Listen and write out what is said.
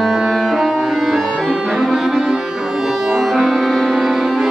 (no speech)